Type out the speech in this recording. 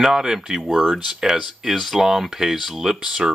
Not empty words, as Islam pays lip service.